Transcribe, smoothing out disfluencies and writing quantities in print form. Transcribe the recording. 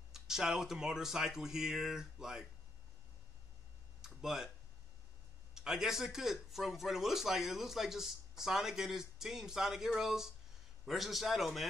Shadow with the motorcycle here, like, but I guess it could, from what it looks like just Sonic and his team, Sonic Heroes versus Shadow, man.